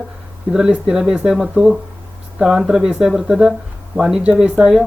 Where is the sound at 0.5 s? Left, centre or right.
Centre.